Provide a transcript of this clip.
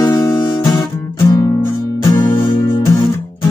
(no speech)